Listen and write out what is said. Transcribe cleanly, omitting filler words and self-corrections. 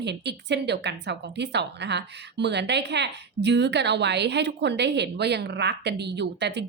เห็นอีกเช่นเดียวกันชาวกองที่2นะคะ เหมือนได้แค่ยื้อกันเอาไว้ให้ทุกคนได้เห็นว่ายังรักกันดีอยู่แต่จ